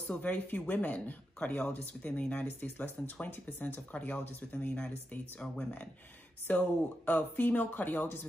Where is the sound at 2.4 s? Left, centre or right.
Left.